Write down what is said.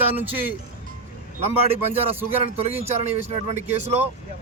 నుంచి లంబాడి బంజారా సుగలను తొలగించాలని వేసినటువంటి కేసులో.